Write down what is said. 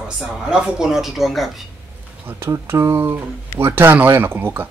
Sawa. Alafu kuna watoto wangapi? Watoto watano wale nakumbuka.